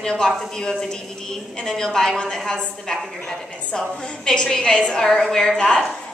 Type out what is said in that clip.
You'll block the view of the DVD, and then you'll buy one that has the back of your head in it. So make sure you guys are aware of that.